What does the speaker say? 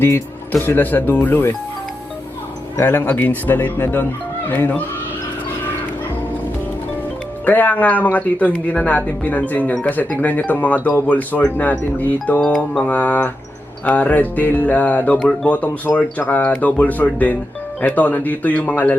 Dito sila sa dulo eh. Kaya lang against the light na doon. Ayun oh. Kaya nga mga tito, hindi na natin pinansin yun kasi tignan nyo tong mga double sword natin dito, mga red tail double bottom sword tsaka double sword din. Eto, nandito yung mga